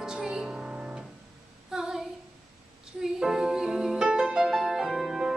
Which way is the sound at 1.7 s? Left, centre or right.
Centre.